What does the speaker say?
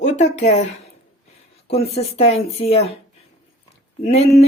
Отаке консистенція. Не